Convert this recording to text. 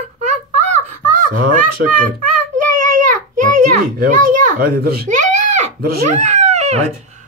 Sačekaj. Ja. Pa ti, evo ti. Ajde, drži. Drži. Ajde.